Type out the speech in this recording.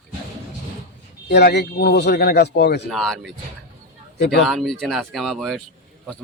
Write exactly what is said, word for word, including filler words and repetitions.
এর আগে কি কোনো বছর এখানে গাছ পাওয়া গেছে? না, আর মিলছে না। এই এটা আর মিলছে না। আজকে আমার বয়স।